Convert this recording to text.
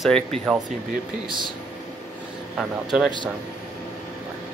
Safe, be healthy, and be at peace. I'm out till next time.